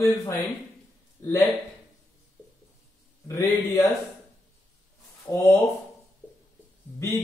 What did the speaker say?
We find let radius of big